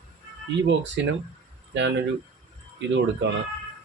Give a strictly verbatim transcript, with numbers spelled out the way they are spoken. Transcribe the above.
ഈ ബോക്സിനും ഞാനൊരു ഇത് കൊടുക്കുകയാണ്.